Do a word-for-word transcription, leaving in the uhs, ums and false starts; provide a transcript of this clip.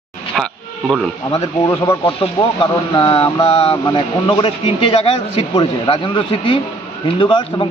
হ্যাঁ, বলুন। আমাদের পৌরসভার কর্তব্য, কারণ আহ, আমরা মানে কোন্নগরের তিনটে জায়গায় সিট পড়েছে, রাজেন্দ্র স্মৃতি, হিন্দু গার্লস এবং।